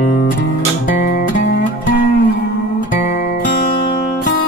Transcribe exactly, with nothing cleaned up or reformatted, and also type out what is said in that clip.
(no speech)